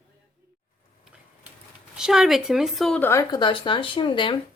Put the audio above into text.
Şerbetimiz soğudu arkadaşlar. Şimdi